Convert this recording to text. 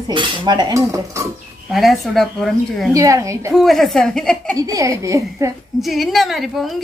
வடை என்னது? வடை சுட போறோம். இங்க வேறங்க. பூவரசம். இது என்ன மாதிரி பொங்கி.